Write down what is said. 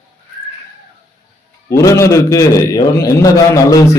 உறவினருக்கு என்னதான் நல்லது.